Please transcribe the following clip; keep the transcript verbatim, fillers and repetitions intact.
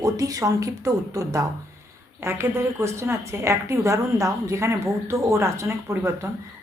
অতি সংক্ষিপ্ত উত্তর দাও। একের দাগে কোশ্চেন আছে, একটি উদাহরণ দাও যেখানে ভৌত ও রাসায়নিক পরিবর্তন।